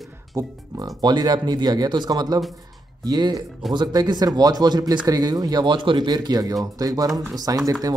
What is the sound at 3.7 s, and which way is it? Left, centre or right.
Speech, right.